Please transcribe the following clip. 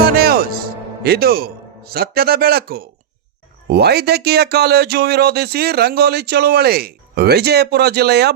News, ಇದು ಸತ್ಯದ ಬೆಳಕು. ವೈದ್ಯಕೀಯ ಕಾಲೇಜು ವಿರೋಧಿಸಿ ರಂಗೋಲಿ ಚಳುವಳಿ. ವಿಜಯಪುರ ಜಿಲ್ಲೆಯ.